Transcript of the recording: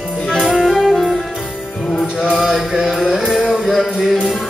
ผู้ชายแก่แล้วยังเห็น